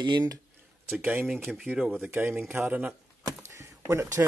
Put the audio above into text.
End. It's a gaming computer with a gaming card in it. When it turns